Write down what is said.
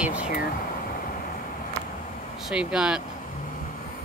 Here. So you've got